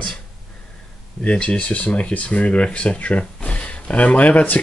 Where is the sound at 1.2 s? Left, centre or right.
Left.